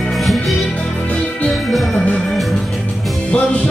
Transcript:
Przywitam mnie nas.